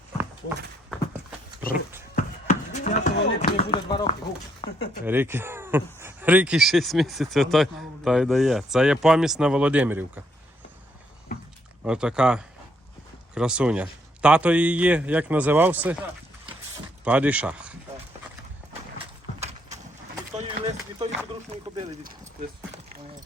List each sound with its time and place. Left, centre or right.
1.5 s dog: centre
2.1 s a sound: centre
4.6 s speech: centre
5.0 s speech: centre
11.8 s speech: centre
17.0 s speech: centre
20.3 s a sound: centre
21.8 s speech: centre